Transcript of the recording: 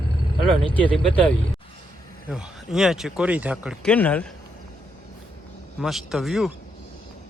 Hello, નીચેથી બતાવીએ. જો, અહીંયા છે કોરી ધાકડ કેનાલ, મસ્ત વ્યૂ.